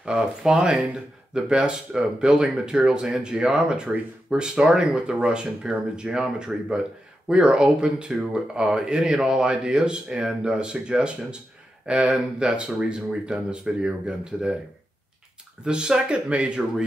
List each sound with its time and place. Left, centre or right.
0.0 s speech: centre
15.6 s speech: centre